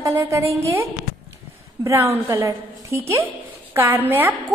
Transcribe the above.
Colour करेंगे? Brown colour, ठीक है। कार में आप।